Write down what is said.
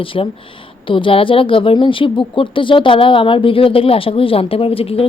গেছিলাম। তো যারা যারা গভর্নমেন্ট শিপ বুক করতে চাও, তারা আমার ভিডিও দেখলে আশা করি জানতে পারবে যে কী করে।